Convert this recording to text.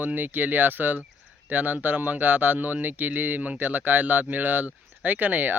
नोंदणी केली असेल, त्यानंतर मग आता नोंदणी केली, मग त्याला काय लाभ मिळेल, आहे का नाही?